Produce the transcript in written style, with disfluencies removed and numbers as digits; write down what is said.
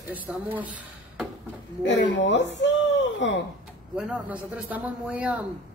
Estamos muy ¡Hermoso! Bueno, nosotros estamos muy